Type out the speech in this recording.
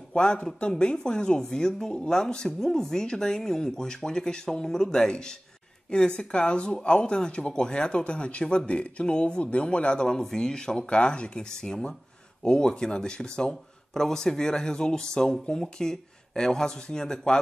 4 também foi resolvido lá no segundo vídeo da M1, corresponde à questão número 10. E nesse caso, a alternativa correta é a alternativa D. De novo, dê uma olhada lá no vídeo, está no card aqui em cima, ou aqui na descrição, para você ver a resolução, como que é o raciocínio adequado.